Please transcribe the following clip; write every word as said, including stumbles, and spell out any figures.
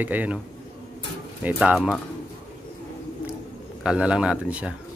Ayun oh. May tama. Kal na lang natin siya.